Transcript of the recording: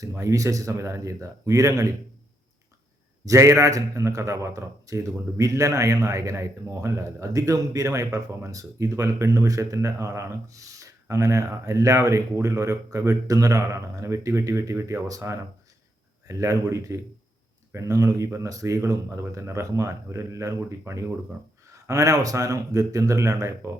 Cinema IV Sasi സംവിധാനം ചെയ്ത ഉയരങ്ങളിൽ ജയരാജൻ എന്ന കഥാപാത്രം ചെയ്തുകൊണ്ട് വില്ലനായ നായകനായിട്ട് മോഹൻലാൽ അതിഗംഭീരമായ പെർഫോമൻസ്. ഇതുപോലെ പെണ്ണ് വിഷയത്തിന്റെ ആളാണ്. അങ്ങനെ എല്ലാവരെയും കൂടെയുള്ളവരൊക്കെ വെട്ടുന്ന ഒരാളാണ്. അങ്ങനെ വെട്ടി വെട്ടി വെട്ടി വെട്ടി അവസാനം എല്ലാവരും കൂടിയിട്ട് പെണ്ണുങ്ങളും ഈ പറഞ്ഞ സ്ത്രീകളും അതുപോലെ തന്നെ റഹ്മാൻ അവരെല്ലാവരും കൂടി പണി കൊടുക്കണം. അങ്ങനെ അവസാനം ഗത്യന്തരമില്ലാണ്ടായപ്പോൾ.